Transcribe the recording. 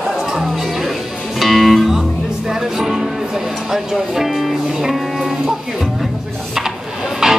His status was like, I enjoyed the fuck you, Ryan. I was like,